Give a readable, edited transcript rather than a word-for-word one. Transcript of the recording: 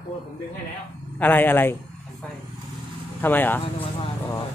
ผมดึงให้แล้ว อะไรอะไร ทำไมเหรอ อ๋อ